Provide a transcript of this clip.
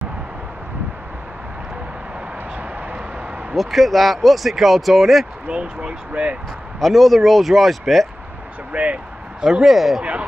Look at that. What's it called, Tony? Rolls Royce Wraith. I know the Rolls Royce bit. It's a Wraith. A Wraith? Yeah.